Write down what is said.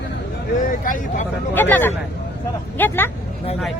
घेतला का? घेतला? नाही.